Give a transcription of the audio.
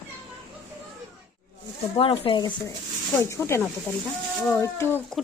তো বরফ হয়ে গেছে, কই ছুটে না তো পানিটা? ও একটু।